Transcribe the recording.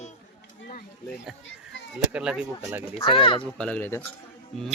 लकरला बी भुका लागली, सगळ्यालाच भुका लागल्या त्या.